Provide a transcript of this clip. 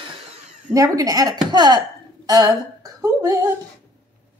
Now we're going to add a cup of Cool Whip.